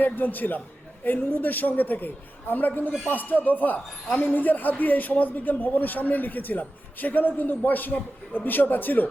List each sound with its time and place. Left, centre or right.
0.0 s a man's voice: left